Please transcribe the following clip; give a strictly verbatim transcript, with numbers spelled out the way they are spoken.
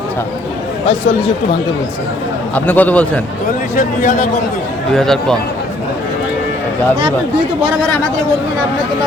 আচ্ছা। ভাই চল্লিশ একটু ভাঙতে বলছে। আপনি কত বলছেন? চল্লিশে দুই হাজার কম। দুই হাজার কম। গাভী। আপনি দুই তো বরাবর আমাদের বলবেন, আপনার তো।